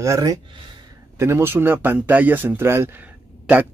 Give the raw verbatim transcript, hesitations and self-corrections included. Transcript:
Agarre. Tenemos una pantalla central táctil.